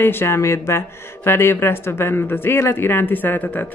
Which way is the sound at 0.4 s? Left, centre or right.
Left.